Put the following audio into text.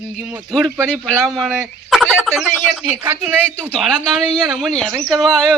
જિંદગીમાં ધૂળ પડી ભલા માણે. એટલે તને યાર દેખાતું નહીં, તું ધોળા દાણે યાર અમને હેરાન કરવા આવ્યો.